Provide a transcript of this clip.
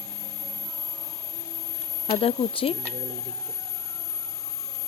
আদা কুচি।